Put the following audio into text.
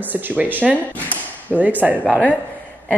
situation. Really excited about it.